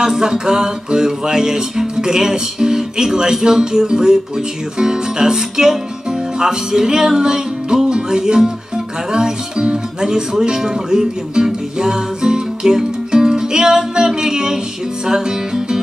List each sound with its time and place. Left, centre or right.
0.0 s music: centre